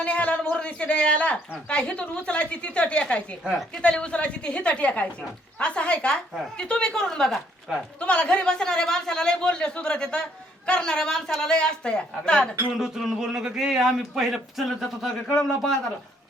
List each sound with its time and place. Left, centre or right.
0.0 s a woman's voice: centre
8.0 s a woman's voice: centre
12.8 s speech: centre